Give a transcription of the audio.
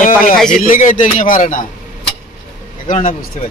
পানি খাইছি তো। লেগে তো নিয়ে পারে না, এখন না বুঝতে পারছি।